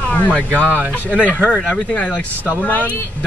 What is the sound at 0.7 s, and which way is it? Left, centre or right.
Speech, centre.